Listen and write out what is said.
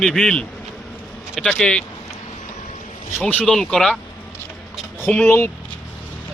বিল এটাকে সংশোধন করা, খুমলং।